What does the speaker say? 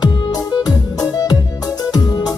(no speech)